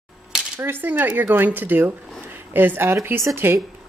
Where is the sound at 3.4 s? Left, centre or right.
Right.